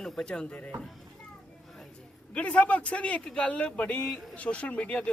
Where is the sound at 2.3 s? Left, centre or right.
Centre.